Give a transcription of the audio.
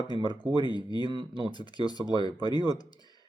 Меркурій, він, ну, це такий особливий період.